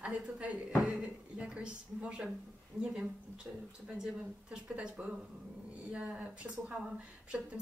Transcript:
Ale tutaj jakoś może, nie wiem, czy będziemy też pytać, bo ja przesłuchałam przed tym.